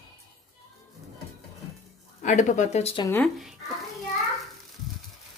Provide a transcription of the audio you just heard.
அடுப்பை பற்ற வச்சுட்டோங்க.